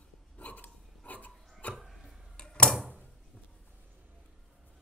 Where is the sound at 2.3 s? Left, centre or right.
Centre.